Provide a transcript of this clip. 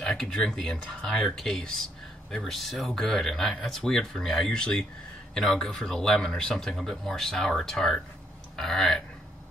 I could drink the entire case. They were so good, and that's weird for me. I usually, you know, go for the lemon or something a bit more sour or tart. All right.